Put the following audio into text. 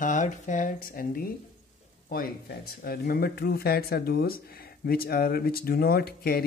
Hard fats and the oil fats. Remember, true fats are those which do not carry.